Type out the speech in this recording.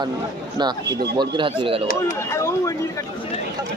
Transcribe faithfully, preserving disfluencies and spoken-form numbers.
না, কিন্তু বল করে হাত চলে গেল বল।